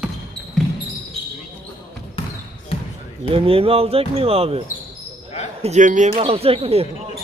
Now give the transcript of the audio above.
Yemeğimi alacak mıyım abi? Yemeğimi alacak mıyım?